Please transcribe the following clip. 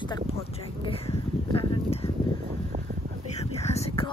तक पहुंच जाएंगे। एंड अभी हम यहाँ से।